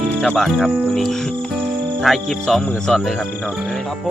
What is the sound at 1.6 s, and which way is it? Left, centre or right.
Music, centre.